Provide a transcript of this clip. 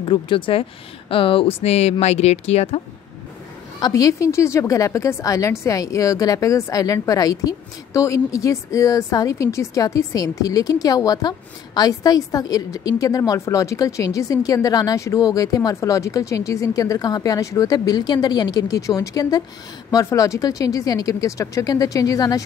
Group जो है उसने माइग्रेट किया था। अब ये फिंचेस जब गैलापागोस आइलैंड से आई, गैलापागोस आइलैंड पर आई थी तो ये सारी फिंचेस क्या थी, सेम थी। लेकिन क्या हुआ था, आहिस्ता आहिस्ता इनके अंदर मॉर्फोलॉजिकल चेंजेस इनके अंदर आना शुरू हो गए थे। मॉर्फोलॉजिकल चेंजेस इनके अंदर कहाँ पे आना शुरू होते हैं, बिल के अंदर, यानी कि इनकी चोंच के अंदर मॉर्फोलॉजिकल चेंजेस, यानी कि उनके स्ट्रक्चर के अंदर चेंजेस आना।